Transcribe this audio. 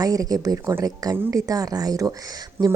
ರಾಯರಿಗೆ ಬೇಡ್ಕೊಂಡ್ರೆ ಖಂಡಿತ ರಾಯರು ನಿಮ್ಮ.